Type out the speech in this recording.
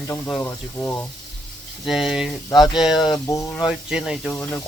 정도여가지고 이제 낮에 뭘 할지는 이제 오늘.